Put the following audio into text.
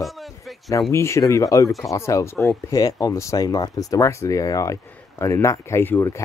Now, we should have either overcut ourselves or pit on the same lap as the rest of the AI, and in that case, we would have kept